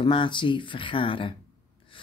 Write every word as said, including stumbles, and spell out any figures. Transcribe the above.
Informatie vergaren.